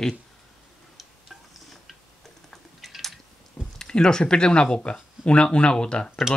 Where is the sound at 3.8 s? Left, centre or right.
Centre.